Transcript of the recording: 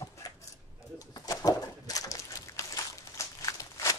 Now this is.